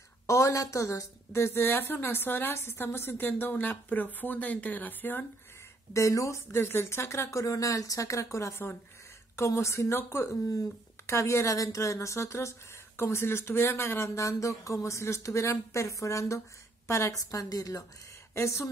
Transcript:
Hola a todos, desde hace unas horas estamos sintiendo una profunda integración de luz desde el chakra corona al chakra corazón, como si no cabiera dentro de nosotros, como si lo estuvieran agrandando, como si lo estuvieran perforando para expandirlo. Es